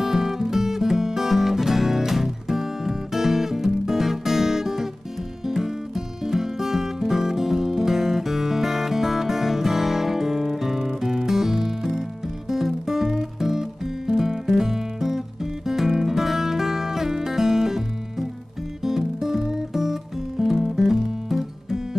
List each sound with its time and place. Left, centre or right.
0.0 s music: centre
18.9 s music: centre